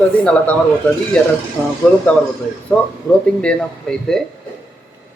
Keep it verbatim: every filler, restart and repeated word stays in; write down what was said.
నల్ల తామర పోతుంది, ఎర్ర గోధుమ తామర పోతుంది. సో గ్రోతింగ్ లేనట్లయితే.